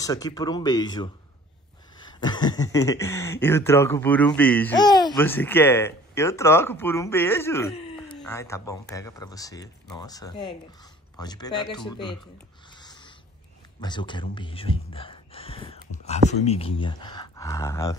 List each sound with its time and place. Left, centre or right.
0.0 s speech: centre
2.1 s speech: centre
12.7 s a sound: centre
13.7 s speech: centre